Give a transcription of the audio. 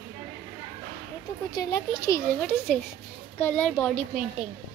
ये तो कुछ अलग ही चीज़ है। What is this? Colour body painting.